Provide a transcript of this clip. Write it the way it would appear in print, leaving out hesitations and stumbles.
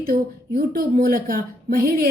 YouTube ಮೂಲಕ ಮಹಿಳೆಯರ.